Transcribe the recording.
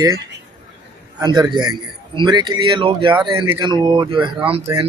अंदर जाएंगे। उम्रे के लिए लोग जा रहे हैं, लेकिन वो जो एहराम पहन।